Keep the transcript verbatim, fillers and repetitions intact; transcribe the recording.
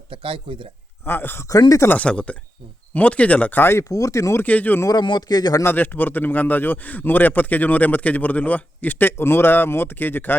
ಕಾಯಿ ಕುಯ್ದ್ರೆ ಆ, ಖಂಡಿತ ಲಾಸ್ ಆಗುತ್ತೆ. ಮೂವತ್ತು ಕೆ ಜಿ ಅಲ್ಲ, ಕಾಯಿ ಪೂರ್ತಿ ನೂರು ಕೆ ಜಿ, ನೂರ ಮೂವತ್ತು ಕೆ ಜಿ ಹಣ್ಣಾದ್ರೆ ಎಷ್ಟು ಬರುತ್ತೆ ನಿಮ್ಗೆ ಅಂದಾಜು? ನೂರ ಎಪ್ಪತ್ತು ಕೆ ಜಿ, ನೂರ ಎಂಬತ್ತು ಕೆ ಜಿ ಬರೋದಿಲ್ವಾ? ಇಷ್ಟೇ ನೂರ ಮೂವತ್ತು ಕೆ ಜಿ ಕಾಯಿ.